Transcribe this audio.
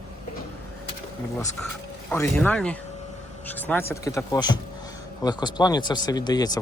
Будь ласка, оригінальні, 16-ки також. Легкосплавні, це все віддається.